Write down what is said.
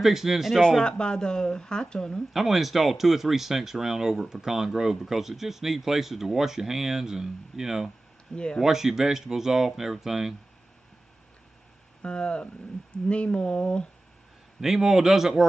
Fixing to install. And it's right by the high tunnel. I'm going to install 2 or 3 sinks around over at Pecan Grove because it just need places to wash your hands and, you know, wash your vegetables off and everything. Neem oil. Neem oil doesn't work.